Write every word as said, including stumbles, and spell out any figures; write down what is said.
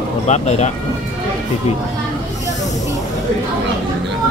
Một bát đầy đặn thịt vịt.